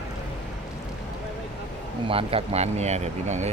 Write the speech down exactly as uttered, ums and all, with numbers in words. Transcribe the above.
หมานคักหมานเนี่ยเถอะพี่น้องเอ้ย